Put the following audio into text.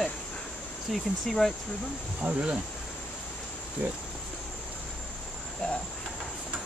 So you can see right through them. Oh, really? Good. Yeah.